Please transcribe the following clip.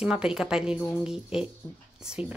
Per i capelli lunghi e sfibrati.